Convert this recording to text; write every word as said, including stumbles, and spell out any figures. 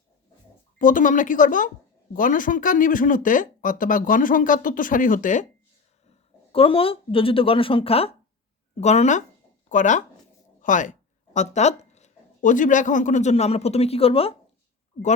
প্রথম আমরা কি করব? গণসংখ্যা নিবেশন হতে অথবা গণসংখ্যা তথ্য সারি হতে ক্রমযোজিত গণসংখ্যা গণনা করা হয়। অর্থাৎ অজীব রেখা অঙ্কনের জন্য আমরা প্রথমে কি করব?